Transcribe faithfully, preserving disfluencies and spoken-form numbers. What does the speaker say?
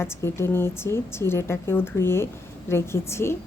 কেটে নিয়েছি, চিড়েটাকেও ধুয়ে রেখেছি।